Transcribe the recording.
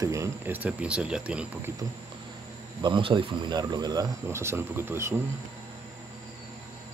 Bien, este pincel ya tiene un poquito. Vamos a difuminarlo, ¿verdad? Vamos a hacer un poquito de zoom.